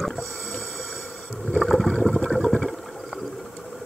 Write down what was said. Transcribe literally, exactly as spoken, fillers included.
(no speech)